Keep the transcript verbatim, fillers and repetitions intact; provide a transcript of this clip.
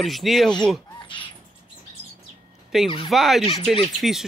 Os nervos. Tem vários benefícios.